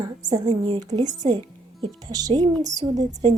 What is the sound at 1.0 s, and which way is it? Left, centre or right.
Speech, right.